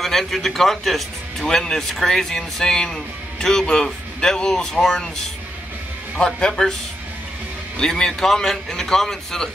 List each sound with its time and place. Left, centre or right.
0.0 s speech: centre
6.1 s speech: centre
7.7 s speech: centre